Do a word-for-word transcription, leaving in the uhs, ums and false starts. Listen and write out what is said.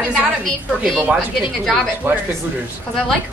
Be mad at me for okay, being, but why'd you getting a job at Hooters? Why'd you pick Hooters? Because I like